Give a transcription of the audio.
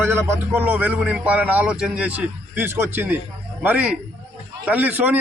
ప్రజల బతుకుల్లో వెలుగు నింపాలని ఆలోచన చేసి తీసుకొచ్చింది. మరి తల్లి సోనియా.